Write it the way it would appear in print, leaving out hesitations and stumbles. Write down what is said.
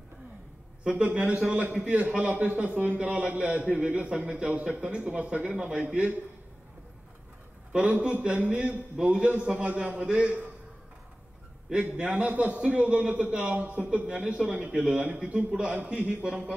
संत ज्ञानेश्वराला किती हाल अपेष्टा सहन करावा लागल्या हे वेगळं सांगण्याची आवश्यकता नाही, तुम्हाला सगळ्यांना माहिती आहे. परंतु त्यांनी बहुजन समाजामध्ये एक ज्ञानाचा सूर्य उगवण्याचं काम संत ज्ञानेश्वरांनी केलं आणि तिथून पुढे आणखी ही परंपरा.